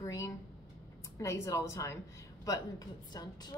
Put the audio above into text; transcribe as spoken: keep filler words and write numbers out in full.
Green, and I use it all the time. But let me put this down.